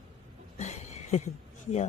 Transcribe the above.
귀여워.